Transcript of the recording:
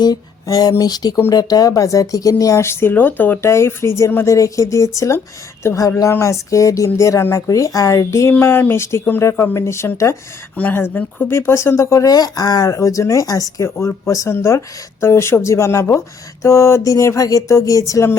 মিষ্টি কুমড়াটা বাজার থেকে নিয়ে আসছিল, তো ওটাই ফ্রিজের মধ্যে রেখে দিয়েছিলাম। তো ভাবলাম আজকে ডিম দিয়ে রান্না করি। আর ডিম আর মিষ্টি কুমড়ার কম্বিনেশনটা আমার হাজব্যান্ড খুবই পছন্দ করে, আর ওই জন্যই আজকে ওর পছন্দর তো সবজি বানাবো। তো দিনের ভাগে তো গিয়েছিলাম।